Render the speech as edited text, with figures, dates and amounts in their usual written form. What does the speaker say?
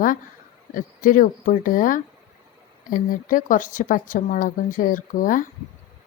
ഇത്തിരി ഉപ്പിടുക. എന്നിട്ട് കുറച്ച് പച്ചമുളകും ചേർക്കുക.